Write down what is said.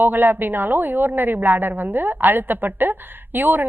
போகலை அப்படின்னாலும் urinary bladder வந்து அழுத்தப்பட்டு யூரின்.